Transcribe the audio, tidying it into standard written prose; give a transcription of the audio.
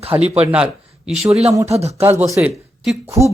खाली पडणार. ईश्वरीला मोठा धक्काच बसेल. ती खूप.